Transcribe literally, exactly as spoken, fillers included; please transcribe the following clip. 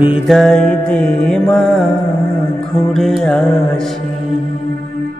বিদায় দে মা, ঘুরে আসি।